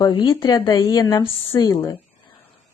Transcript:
Повітря дає нам сили.